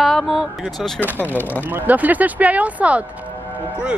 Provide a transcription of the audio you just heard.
Amo. Çfarë është kjo këngë, valla? Do flesh te shtëpia jonë sot? U kry.